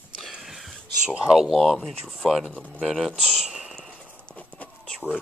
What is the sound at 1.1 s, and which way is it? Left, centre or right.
Speech, centre.